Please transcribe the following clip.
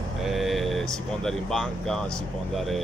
Si può andare in banca, si può andare.